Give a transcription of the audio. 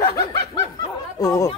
Oo.